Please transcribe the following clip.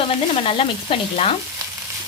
இப்போ வந்து நம்ம நல்லா மிக்ஸ் பண்ணிக்கலாம்.